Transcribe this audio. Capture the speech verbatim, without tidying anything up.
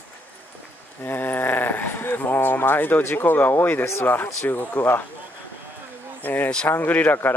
えー、もう毎度事故が多いですわ、中国は。えー、シャングリラから。